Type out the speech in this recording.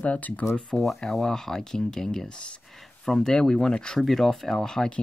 To go for our High King Genghis. From there, we want to tribute off our High King.